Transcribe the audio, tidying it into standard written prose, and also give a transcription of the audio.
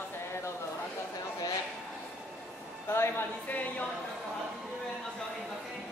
どうぞご覧くださいませ。ただいま2480円の商品が。